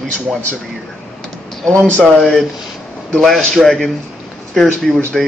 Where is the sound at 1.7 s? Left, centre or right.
Left.